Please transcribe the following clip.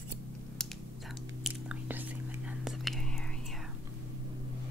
So let me just see the ends of your hair here.